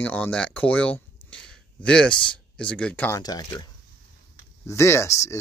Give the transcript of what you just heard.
On that coil, this is a good contactor. This is